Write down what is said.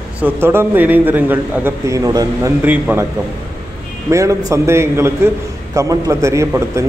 So தொடர்ந்து இணைந்திருங்கள் அகத்தியனுடன். நன்றி, வணக்கம். மேலும் சந்தேகங்களுக்கு கமெண்ட்டில் தெரியப்படுத்துங்க.